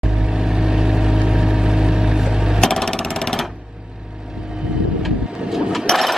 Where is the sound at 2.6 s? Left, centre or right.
Centre.